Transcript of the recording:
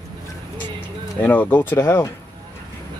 And go to the hell.